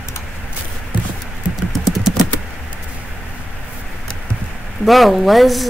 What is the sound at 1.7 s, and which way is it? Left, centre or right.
Typing, centre.